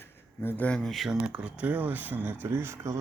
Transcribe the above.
Ніде нічого не крутилося, не тріскало.